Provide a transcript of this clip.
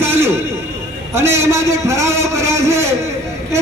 ચાલ્યું અને એમાં જે ઠરાવો કર્યા છે. એ.